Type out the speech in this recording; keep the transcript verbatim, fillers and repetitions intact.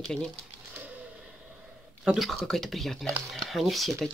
Они... Одушка какая-то приятная. Они все такие.